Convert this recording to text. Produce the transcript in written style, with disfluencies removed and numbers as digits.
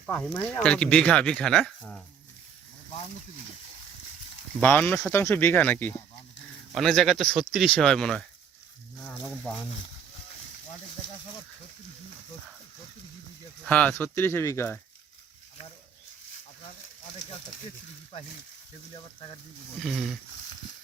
তাহলে কি বিঘা বিঘা না? হ্যাঁ। 52% বিঘা নাকি? অনেক জায়গায় তো 36-এ হয় মনে হয়। না, আমাকে 52। হ্যাঁ, 36-এ বিঘা হয়। হুম।